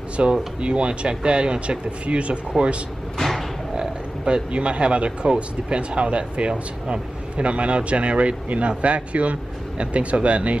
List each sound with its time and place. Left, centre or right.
0.2 s speech: right
3.2 s thump: centre
3.7 s a sound: centre
4.5 s speech: right